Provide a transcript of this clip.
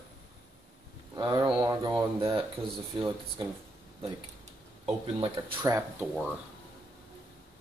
I don't want to go on that because I feel like it's gonna, like, open like a trap door.